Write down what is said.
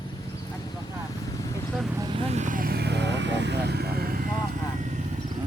อันนี้บ่ค่ะ เป็นต้นหงเงิน โอ้หงเงินครับ หงทองค่ะ